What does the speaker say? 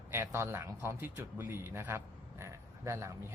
แอร์ตอนหลังพร้อมที่จุดบุหรี่นะครับ ด้านหลังมี